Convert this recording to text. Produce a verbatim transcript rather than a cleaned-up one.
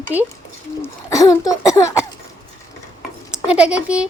তো এটাকে কি?